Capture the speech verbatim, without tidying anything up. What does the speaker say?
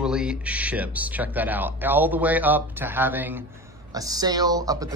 Ships. Check that out. All the way up to having a sail up at the